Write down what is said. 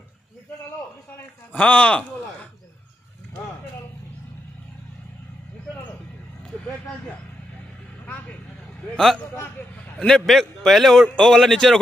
हाँ हाँ, नहीं, बैग पहले वो वाला नीचे रखो।